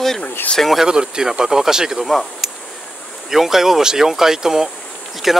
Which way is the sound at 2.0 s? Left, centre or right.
Centre.